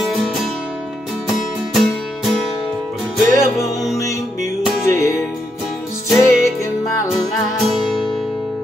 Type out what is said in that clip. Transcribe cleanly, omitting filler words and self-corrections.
But the devil named music is taking my life.